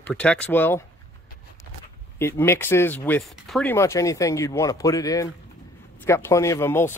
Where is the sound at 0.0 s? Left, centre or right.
Centre.